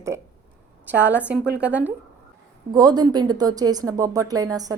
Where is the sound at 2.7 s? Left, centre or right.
Centre.